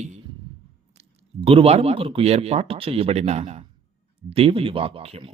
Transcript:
గురువారం కొరకు ఏర్పాటు చేయబడిన దేవుని వాక్యము.